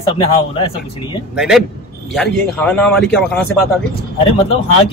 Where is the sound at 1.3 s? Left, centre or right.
Centre.